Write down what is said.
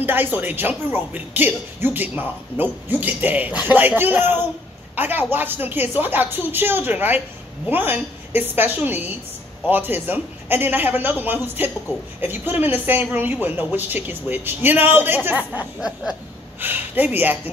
Dice or they jumping rope and get her. You get mom. Nope, you get dad. Like, you know, I gotta watch them kids. So I got two children, right? One is special needs, autism, and then I have another one who's typical. If you put them in the same room, you wouldn't know which chick is which. You know, they be acting.